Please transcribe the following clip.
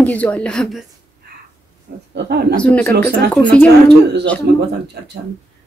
ጊዜው አለፈበት። ብዙ ነገር ገዛ፣ ኮፍያ ምናምን። እዛ ውስጥ መግባት አልቻልንም።